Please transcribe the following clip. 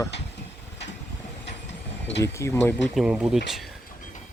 В якій в майбутньому будуть.